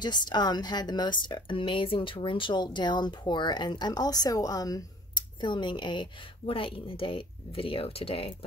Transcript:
Just had the most amazing torrential downpour, and I'm also filming a what I eat in a day video today.